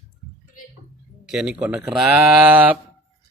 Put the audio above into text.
แค่นี้ก่อนนะครับ